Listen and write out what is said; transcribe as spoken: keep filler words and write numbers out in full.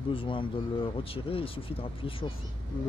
Besoin de le retirer, il suffit d'appuyer sur le